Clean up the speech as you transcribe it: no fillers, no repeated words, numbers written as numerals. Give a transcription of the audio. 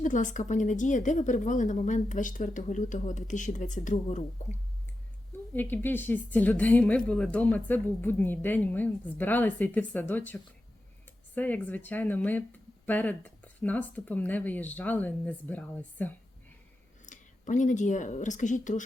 Будь ласка, пані Надія, де ви перебували на момент 24 лютого 2022 року? Ну, як і більшість людей, ми були вдома, це був будній день, ми збиралися йти в садочок. Все, як звичайно, ми перед наступом не виїжджали, не збиралися. Пані Надія, розкажіть трошки.